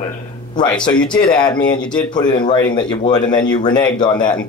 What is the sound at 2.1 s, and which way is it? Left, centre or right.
Speech, centre.